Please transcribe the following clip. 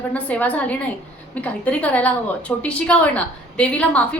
सेवा झाली नाही, मी काहीतरी करायला हवं, छोटीशी का होईना, देवीला माफी.